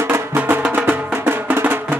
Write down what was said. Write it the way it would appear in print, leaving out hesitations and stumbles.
(no speech)